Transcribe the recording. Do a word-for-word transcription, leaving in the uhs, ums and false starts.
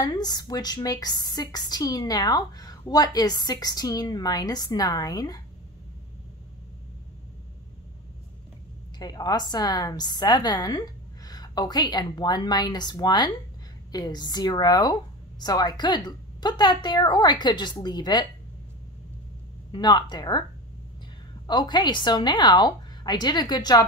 Which makes sixteen now. What is sixteen minus nine? Okay, awesome. seven. Okay, and one minus one is zero. So I could put that there, or I could just leave it not there. Okay, so now I did a good job.